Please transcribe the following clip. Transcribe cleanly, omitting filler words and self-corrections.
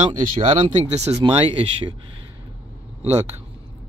Issue. I don't think this is my issue. Look.